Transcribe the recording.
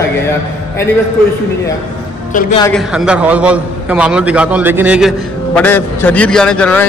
आ गया यार। एनीवेज कोई इशू नहीं है यार, चलते हैं आगे अंदर हॉल वॉल का मामला दिखाता हूँ। लेकिन एक बड़े जदीद गाने चल रहे हैं।